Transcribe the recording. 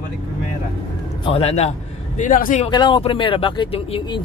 Balik primera. Oh, wala na. Hindi na kasi kailangan mag-primera. Bakit yung